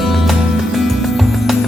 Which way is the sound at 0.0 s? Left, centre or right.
Centre.